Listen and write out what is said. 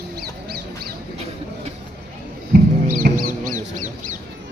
చేశాడు.